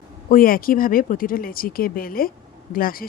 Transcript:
ওই একইভাবে প্রতিটা লেচিকে বেলে গ্লাসের।